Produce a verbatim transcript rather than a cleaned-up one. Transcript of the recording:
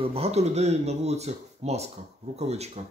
Багато людей на вулицях в масках, в рукавичках.